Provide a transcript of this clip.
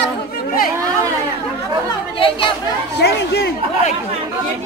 Gelin gelin.